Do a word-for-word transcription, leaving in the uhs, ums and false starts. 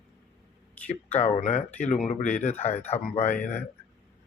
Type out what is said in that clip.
คลิปเก่านะ ที่ลุงลพบุรีได้ถ่ายทำไว้นะ